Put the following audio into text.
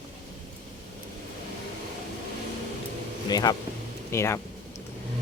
นี่ครับ นี่นะครับ